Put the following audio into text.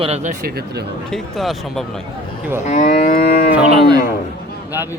করা যায় সেক্ষেত্রে হবে। ঠিক তো আর সম্ভব নয়, কি বল? বলা যায় না। গাভী।